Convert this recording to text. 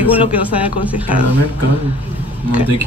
Según lo que nos han aconsejado. Caramel con mantequilla.